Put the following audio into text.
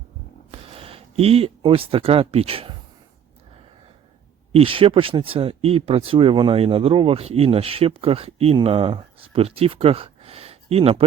І ось така піч. І щепочниця, і працює вона і на дровах, і на щепках, і на спиртівках, і на.